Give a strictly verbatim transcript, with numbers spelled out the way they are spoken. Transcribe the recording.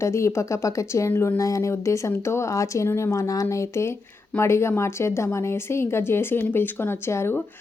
ఈ పక్క పక్క చేనులు ఉన్నాయనే ఉద్దేశంతో ఆ చేనునే మా నాన్న అయితే మడిగా మార్చేద్దామనేసి ఇంకా జేసీబీని పిలుచుకొని వచ్చారు.